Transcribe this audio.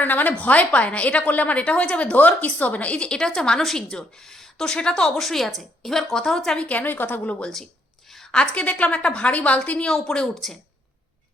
না, মানে ভয় পায় না, এটা করলে আমার এটা হয়ে যাবে, ধর কিচ্ছু হবে না। এই যে এটা হচ্ছে মানসিক জোর, তো সেটা তো অবশ্যই আছে। এবার কথা হচ্ছে আমি কেন এই কথাগুলো বলছি। আজকে দেখলাম একটা ভারী বালতি নিয়ে উপরে উঠছে।